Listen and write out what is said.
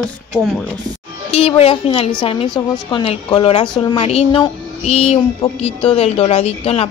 Los pómulos. Y voy a finalizar mis ojos con el color azul marino y un poquito del doradito en la